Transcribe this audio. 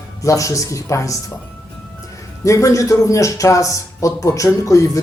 Dla wszystkich Państwa. Niech będzie to również czas odpoczynku i